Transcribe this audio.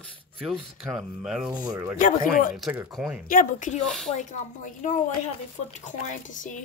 Feels kind of metal or like a coin. It's like a coin. Yeah, but could you like you know like how they flipped a coin to see?